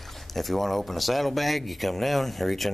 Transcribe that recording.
If you want to open a saddlebag, you come down, reach in.